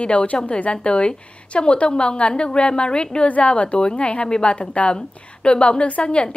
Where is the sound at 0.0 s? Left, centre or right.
Left.